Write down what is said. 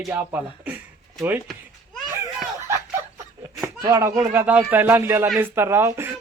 की आपाला. होय, थोडा गुडघा धावताय लागलेला निसता राव.